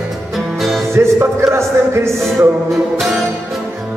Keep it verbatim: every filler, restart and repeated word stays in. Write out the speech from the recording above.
Здесь под красным крестом.